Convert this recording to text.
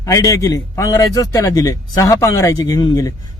Idea केली, पांघरायचंच त्याला दिले, 6 पांघरायचे घेऊन गेले.